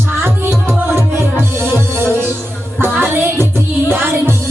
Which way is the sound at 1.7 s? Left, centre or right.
Right.